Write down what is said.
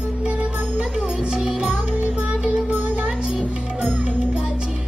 సుందరమమ్మకు ఇచ్చి రాముని మాటలు ఓదార్చి రక్తం కాచి.